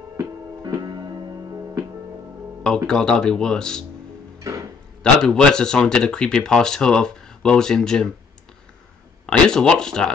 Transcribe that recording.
Oh god, that'd be worse. That'd be worse if someone did a creepypasta of Rosie and Jim. I used to watch that.